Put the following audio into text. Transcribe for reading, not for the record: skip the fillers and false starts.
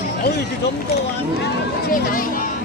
我哋咁多啊！